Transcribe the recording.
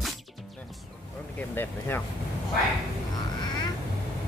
Đây, có cái kem đẹp này thấy không?